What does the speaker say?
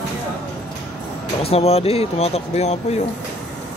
Lakas na, buddy, tumatakbo yung apoy oh.